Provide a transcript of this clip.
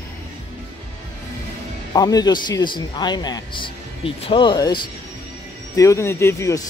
I'm gonna go see this in IMAX because they're gonna give you a